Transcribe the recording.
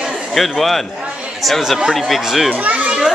Good one. That was a pretty big zoom.